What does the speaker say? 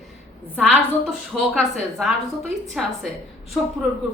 যার যত শখ আছে, যার যত ইচ্ছা আছে সব পূরণ করব।